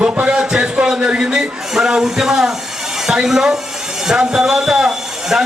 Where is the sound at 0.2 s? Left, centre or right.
Centre.